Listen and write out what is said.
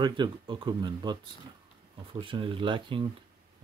Correct equipment, but unfortunately is lacking.